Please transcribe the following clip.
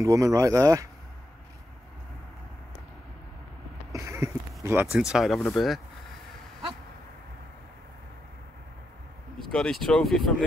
Woman right there. Lads inside having a beer. He's got his trophy from the